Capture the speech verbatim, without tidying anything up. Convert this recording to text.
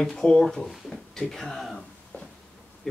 Portal to calm.